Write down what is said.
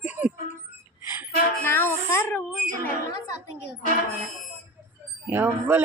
நான் உட்கார்ற ஊஞ்சல் எல்லாம் சத்தம் கேட்கும் போல. எவ்வளோ.